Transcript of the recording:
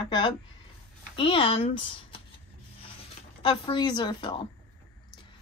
Up and a freezer fill.